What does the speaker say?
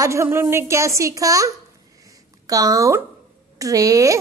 आज हम लोग ने क्या सीखा? Count, trace.